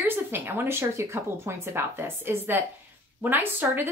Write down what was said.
Here's the thing, I want to share with you a couple of points about this, is that when I started